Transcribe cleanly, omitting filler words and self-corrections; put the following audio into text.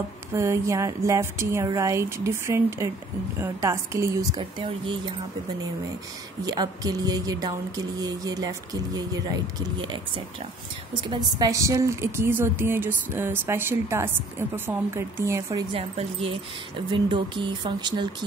Up या left या right different task के लिए यूज़ करते हैं और ये यहाँ पे बने हुए हैं, ये अप के लिए, ये डाउन के लिए, ये लेफ़्ट के लिए, ये राइट के लिए एक्सेट्रा। उसके बाद स्पेशल कीज़ होती हैं जो special task perform करती हैं। फॉर एग्जांपल ये विंडो की, फंक्शनल की।